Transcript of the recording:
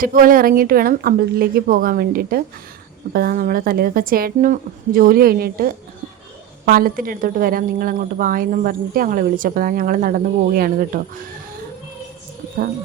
പോലെ ഇറങ്ങിയിട്ട് വേണം അമ്പലത്തിലേക്ക് പോകാൻ വേണ്ടിയിട്ട്. അപ്പോൾ അതാ നമ്മളെ തലേ, അപ്പോൾ ചേട്ടനും ജോലി കഴിഞ്ഞിട്ട് പാലത്തിന്റെ അടുത്തോട്ട് വരാം, നിങ്ങളങ്ങോട്ട് വാ എന്നും പറഞ്ഞിട്ട് ഞങ്ങളെ വിളിച്ചു. അപ്പോൾ അതാ ഞങ്ങൾ നടന്നു പോവുകയാണ് കേട്ടോ. അപ്പം.